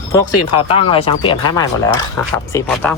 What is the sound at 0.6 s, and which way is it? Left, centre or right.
Speech, centre.